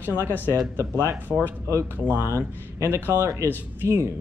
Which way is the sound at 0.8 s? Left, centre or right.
Right.